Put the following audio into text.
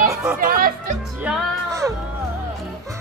Just a joke.